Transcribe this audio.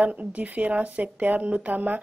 Différents secteurs, notamment.